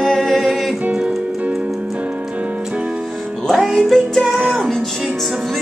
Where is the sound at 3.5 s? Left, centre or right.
Centre.